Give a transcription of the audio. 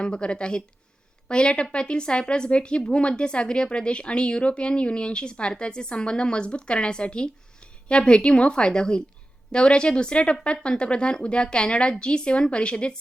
करत आहेत. पहिल्या टप्प्यातील सायप्रस भेट ही भूमध्यसागरीय प्रदेश आणि युरोपियन युनियनशी भारताचे संबंध मजबूत करण्यासाठी या भेटीमुळे फायदा होईल. दौऱ्याच्या दुसऱ्या टप्प्यात पंतप्रधान उद्या कॅनडात G7 परिषदेत.